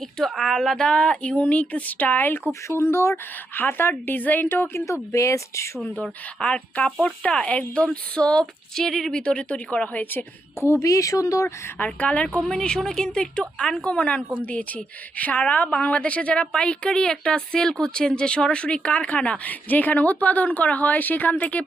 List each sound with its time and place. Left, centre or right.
0.3 s speech: centre
1.4 s speech: left
2.5 s speech: left
3.5 s speech: left
5.1 s a woman's voice: left
5.8 s a woman's voice: left; by 9.2 s centre
9.2 s a woman's voice: left
10.6 s speech: left
11.9 s a woman's voice: left
12.4 s a woman's voice: centre; by 21.6 s left